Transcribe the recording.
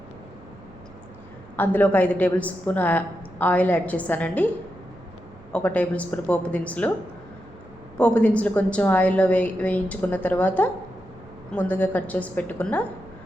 అందులో ఒక 5 table spoon oil add చేశానండి. 1 టేబుల్ స్పూన్ పోపు దినుసులు. పోపు దినుసులు కొంచెం ఆయిల్లో వేయించుకున్న తర్వాత ముందుగా కట్ చేసి పెట్టుకున్న